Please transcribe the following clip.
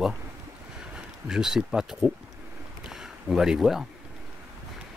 Je sais pas trop. On va aller voir.